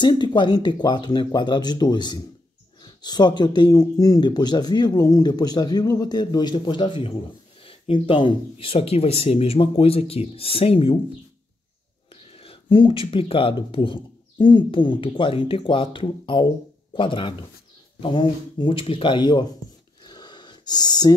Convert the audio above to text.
144, né, quadrado de 12. Só que eu tenho 1 depois da vírgula, 1 depois da vírgula, vou ter 2 depois da vírgula. Então, isso aqui vai ser a mesma coisa que 100 mil multiplicado por 1,44 ao quadrado. Então, vamos multiplicar aí, ó,